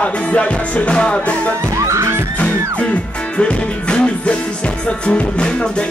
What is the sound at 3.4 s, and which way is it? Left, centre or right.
Music, centre.